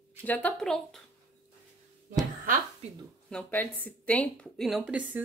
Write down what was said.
Já tá pronto. Não é rápido, não perde-se tempo e não precisa.